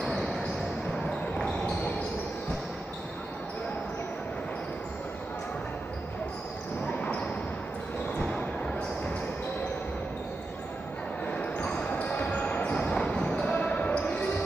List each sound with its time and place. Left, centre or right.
8.2 s basketball bounce: centre
11.3 s basketball bounce: left
12.7 s basketball bounce: centre